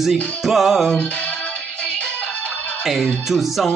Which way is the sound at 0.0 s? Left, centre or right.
Centre.